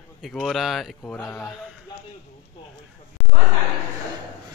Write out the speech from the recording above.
एक वो रहा, एक वो रहा।